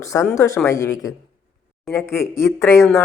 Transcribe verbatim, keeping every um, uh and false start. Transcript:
സന്തോഷമായി ജീവിക്ക്. നിനക്ക് ഇത്രയും നാൾ.